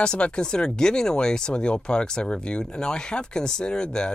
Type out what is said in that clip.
Asked if I've considered giving away some of the old products I've reviewed. Now, I have considered that.